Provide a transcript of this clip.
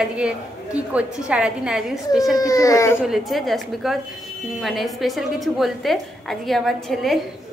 আজকে কি করছি সারাদিন, আজকে স্পেশাল কিছু হতে চলেছে, জাস্ট because মানে স্পেশাল কিছু বলতে আজকে আমার ছেলে।